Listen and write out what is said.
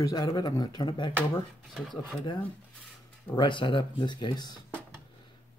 Out of it, I'm going to turn it back over so it's upside down, or right side up in this case.